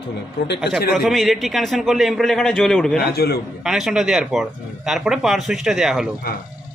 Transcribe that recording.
প্রোটেক্টটা। আচ্ছা, প্রথমে electric connection করলে এমপ্রো লেখাটা জ্বলে উঠবে না? হ্যাঁ, জ্বলে উঠবে। কানেকশনটা দেওয়ার পর তারপরে পাওয়ার সুইচটা দেওয়া হলো। হ্যাঁ।